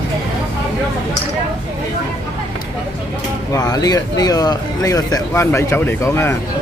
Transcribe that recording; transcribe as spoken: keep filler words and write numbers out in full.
哇！呢個呢個呢個石灣米酒嚟講啊〜